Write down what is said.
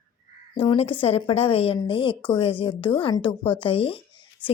నూనెకి సరిపడా వేయండి, ఎక్కువ వేయొద్దు, అంటుకుపోతాయి.